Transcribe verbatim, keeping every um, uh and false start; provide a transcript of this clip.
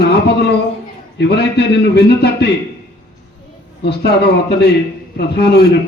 ఆపదలో ఎవరైతే నిన్ను వెన్ను తట్టి వస్తాడో అతనే ప్రధానమైన.